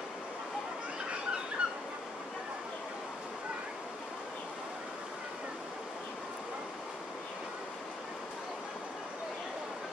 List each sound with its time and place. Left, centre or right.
1.6 s dog: right